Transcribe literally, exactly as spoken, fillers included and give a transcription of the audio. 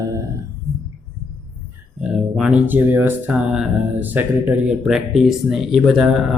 વાણિજ્ય વ્યવસ્થા, secretarial practice ને એ બધા.